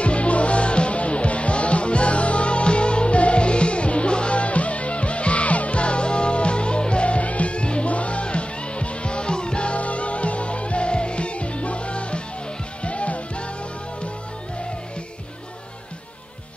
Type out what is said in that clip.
(no speech)